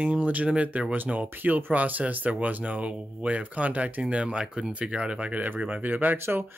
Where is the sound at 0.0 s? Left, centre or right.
Right.